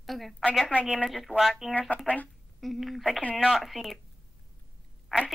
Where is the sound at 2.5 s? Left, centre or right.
Centre.